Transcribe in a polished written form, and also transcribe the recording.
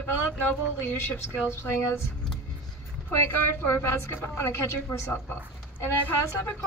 Developed noble leadership skills playing as point guard for basketball and a catcher for softball. And I passed up a